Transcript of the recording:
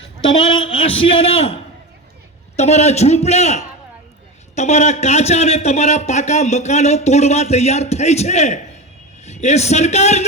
તમારા આશિયાના, તમારા ઝૂંપડા, તમારા કાચા અને તમારા પાકા મકાનો તોડવા તૈયાર થઈ છે. એ સરકાર.